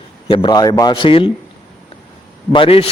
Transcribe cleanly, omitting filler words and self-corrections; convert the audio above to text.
എബ്രായ ഭാഷയിൽ.